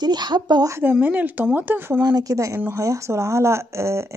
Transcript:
حبة واحدة من الطماطم، فمعنى كده انه هيحصل على.